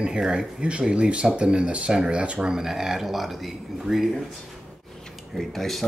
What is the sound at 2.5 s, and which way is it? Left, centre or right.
Speech, centre.